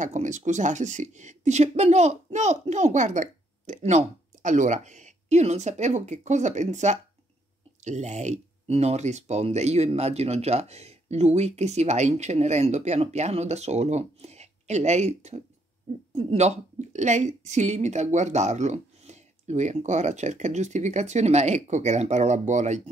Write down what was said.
Come scusarsi. Dice: ma no, no, no, guarda, no, allora, io non sapevo che cosa pensare. Lei non risponde. Io immagino già lui che si va incenerendo piano piano da solo. E lei no, lei si limita a guardarlo. Lui ancora cerca giustificazioni, ma ecco che è una parola buona.